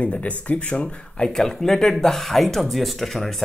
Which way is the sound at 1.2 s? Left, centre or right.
Centre.